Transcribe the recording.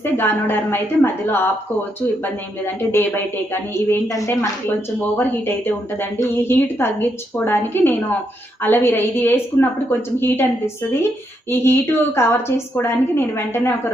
గానోడర్మా అయితే మధ్యలో ఆపుకోవచ్చు, ఇబ్బంది ఏం లేదంటే day by day. కానీ ఇవేంటంటే మనకి కొంచెం ఓవర్ హీట్ అయితే ఉంటుందండి. ఈ హీట్ తగ్గించుకోవడానికి నేను అలవీరా ఇది వేసుకున్నప్పుడు కొంచెం హీట్ అనిపిస్తుంది. ఈ హీటు కవర్ చేసుకోవడానికి నేను వెంటనే ఒక